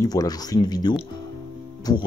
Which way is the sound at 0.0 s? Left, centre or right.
Centre.